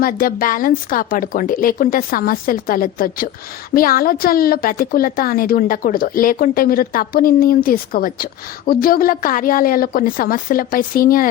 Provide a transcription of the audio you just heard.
మధ్య బ్యాలెన్స్ కాపాడుకోండి, లేకుంటే సమస్యలు తలెత్తొచ్చు. మీ ఆలోచనల్లో ప్రతికూలత అనేది ఉండకూడదు, లేకుంటే మీరు తప్పు నిర్ణయం తీసుకోవచ్చు. ఉద్యోగుల కార్యాలయాల్లో కొన్ని సమస్యలపై సీనియర్